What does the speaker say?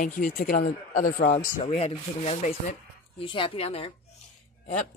He was picking on the other frogs, so we had to take him down to the basement. He's happy down there. Yep.